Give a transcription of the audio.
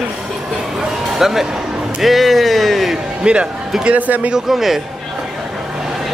Dame. ¡Eh! Mira, ¿tú quieres ser amigo con él?